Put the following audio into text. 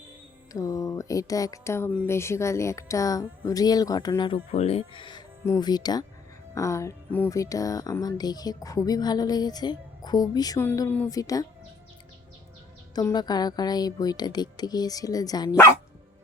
তো এটা একটা বেসিক্যালি একটা রিয়েল ঘটনার উপরে মুভিটা। আর মুভিটা আমার দেখে খুবই ভালো লেগেছে, খুবই সুন্দর মুভিটা। তোমরা কারা কারা এই বইটা দেখতে গিয়েছিলে জানিও।